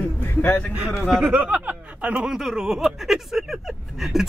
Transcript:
Kayak sing turu karo. Anu wong turu.